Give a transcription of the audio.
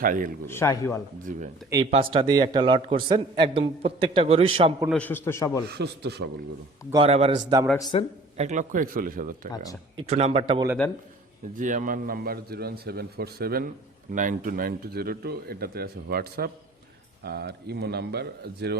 শাহিওয়াল গরু। শাহিওয়াল। জি ভাই। এই পাঁচটা দিয়ে একটা লট করছেন, একদম প্রত্যেকটা গরুই সম্পূর্ণ সুস্থ সবল। সুস্থ সবল গরু। গড় অ্যাভারেজ দাম রাখছেন? 1,41,000 টাকা। আচ্ছা, একটু নাম্বারটা বলে দেন। জি, আমার নাম্বার 01747929202, এটাতে আছে হোয়াটসঅ্যাপ, আর imo number 0।